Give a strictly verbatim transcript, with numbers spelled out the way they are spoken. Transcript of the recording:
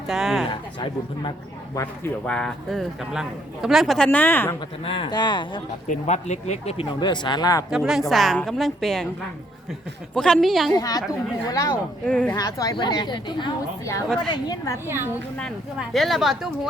จ้า นี่ล่ะสายบุญเพิ่นมักวัดที่แบบว่า เออ กำลัง กำลังพัฒนา กำลังพัฒนา จ้า ครับเป็นวัดเล็กๆเด้อพี่น้องเด้อศาลาปู กำลังสร้างกำลังแปลง กำลัง บ่คันมีหยัง ไปหาตุ้มหูเล่า เออ ไปหาซอยเพิ่นเนี่ย ตุ้มหูเสีย บ่ได้ยินว่าตุ้มหูอยู่นั่นคือว่า เห็นและบ่ตุ้มหู